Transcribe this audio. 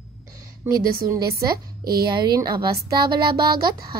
නිදසුන් ලෙස ඒ අයුරින් අවස්ථාව ලබාගත්.